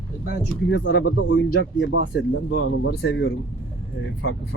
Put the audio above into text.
Ben çünkü biraz arabada oyuncak diye bahsedilen donanımları seviyorum. Farklı.